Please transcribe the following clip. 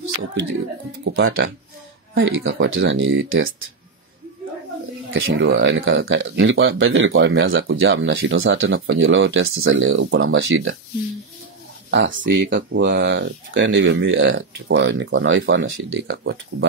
So kupata, ai, ikakuwa tena ni test. Kashindwa, nilikuwa by the way nilikuwa nimeanza kujam na shindwa sasa tena kufanya leo test sasa leo uko na mashida. Ah, si ikakuwa tukaenda hivyo, mi tulikuwa niko na wife ana shida, ikakuwa tukubali.